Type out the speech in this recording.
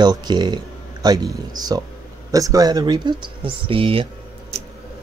LKIDE. So let's go ahead and reboot and see.